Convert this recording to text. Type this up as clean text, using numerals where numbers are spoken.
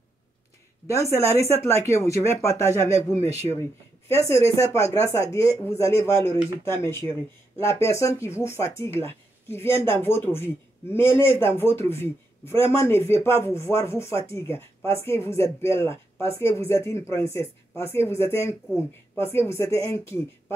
Donc, c'est la recette là que je vais partager avec vous, mes chéris. Faites ce recette par grâce à Dieu, vous allez voir le résultat, mes chéris. La personne qui vous fatigue là, qui vient dans votre vie, mêlée dans votre vie, vraiment ne veut pas vous voir, vous fatigue, parce que vous êtes belle là, parce que vous êtes une princesse, parce que vous êtes un queen, parce que vous êtes un king.